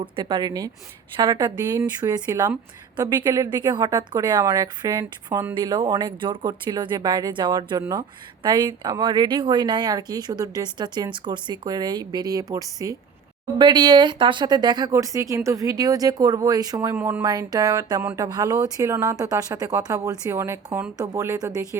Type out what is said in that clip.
উঠতে পারিনি, সারাটা দিন শুয়েছিলাম। তো বিকেলের দিকে হঠাৎ করে আমার এক ফ্রেন্ড ফোন দিল, অনেক জোর করছিল যে বাইরে যাওয়ার জন্য। তাই আমার রেডি হই নাই আর কি, শুধু ড্রেসটা চেঞ্জ করছি, করেই বেরিয়ে পড়ছি। বেরিয়ে তার সাথে দেখা করছি, কিন্তু ভিডিও যে করব এই সময় মন মাইন্ডটা তেমনটা ভালোও ছিল না। তো তার সাথে কথা বলছি অনেকক্ষণ, তো বলে তো দেখি।